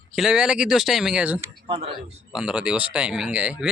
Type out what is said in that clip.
हिला व्यायला किती दिवस टायमिंग आहे अजून? 15 दिवस. 15 दिवस टायमिंग आहे.